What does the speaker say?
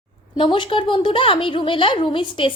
নমস্কার বন্ধুরা, আমি রুমেলা, রুমিস।